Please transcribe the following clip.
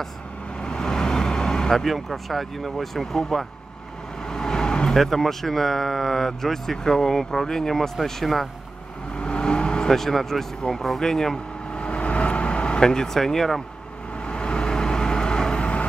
Объем ковша 1,8 куба. Эта машина джойстиковым управлением оснащена. Оснащена джойстиковым управлением, кондиционером.